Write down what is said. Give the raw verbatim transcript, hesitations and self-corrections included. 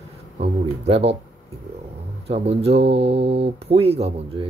마무리 wrap up 이고요. 자, 먼저 boy가 먼저.